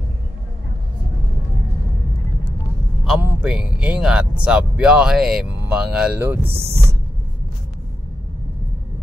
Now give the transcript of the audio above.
Amping, ingat sa biyahe mga lods.